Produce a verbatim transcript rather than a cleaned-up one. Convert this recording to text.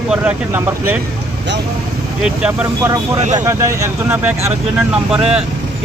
করে রাখে number plate. এই ট্যাম্পারিং করার পরে দেখা যায় একজনের ব্যাগ আরেকজনের নম্বরে।